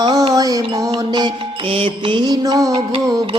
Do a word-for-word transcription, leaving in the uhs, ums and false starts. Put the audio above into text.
মনে এ তিন ভুবন।